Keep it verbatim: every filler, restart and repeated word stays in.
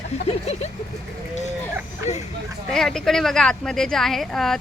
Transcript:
तर ह्या ठिकाणी बघा, आतमध्ये जे आहे अ,